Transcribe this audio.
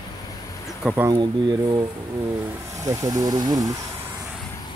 Şu kapağın olduğu yere o taşa doğru vurmuş.